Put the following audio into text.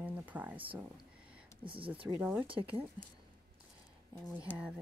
The prize. So this is a $3 ticket, and we have